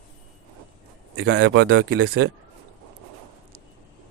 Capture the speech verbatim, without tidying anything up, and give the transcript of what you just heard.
এখানে এরপর দেখো কী লিখছে।